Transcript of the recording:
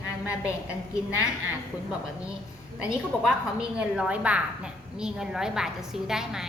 มาแบ่งกันกินนะคุณบอกแบบนี้แต่นี้เขาบอกว่าเขามีเงิน100 บาทเนี่ยมีเงิน100 บาทจะซื้อได้ไหม